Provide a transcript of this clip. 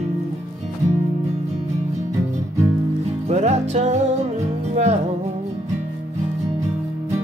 But I turned around.